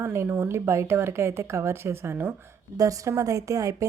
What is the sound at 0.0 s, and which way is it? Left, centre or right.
A woman's voice, right.